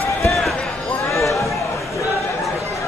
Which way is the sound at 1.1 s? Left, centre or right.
Left.